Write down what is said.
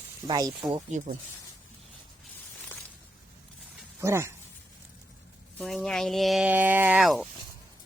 ใบปลูกอยู่พุ่น พุ่นน่ะ หน่วยใหญ่แล้ว